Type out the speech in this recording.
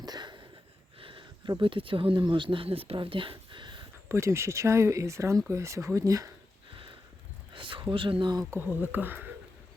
Робити цього не можна насправді. Потім ще чаю, і зранку я сьогодні схожа на алкоголика.